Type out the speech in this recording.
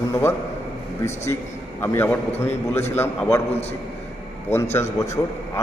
ধন্যবাদ। বৃশ্চিক, আমি আবার প্রথমেই বলেছিলাম, আবার বলছি, 50 বছর।